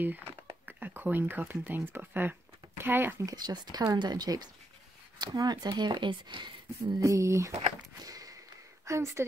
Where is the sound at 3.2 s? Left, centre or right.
Right.